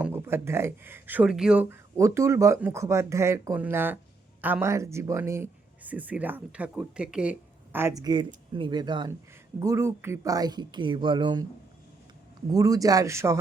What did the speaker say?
গঙ্গোপাধ্যায়, স্বর্গীয় অতুল মুখোপাধ্যায়ের কন্যা, আমার জীবনে শ্রী শ্রী রাম ঠাকুর থেকে আজকের নিবেদন। গুরু কৃপা হি কেবলম, গুরু যার সহায়।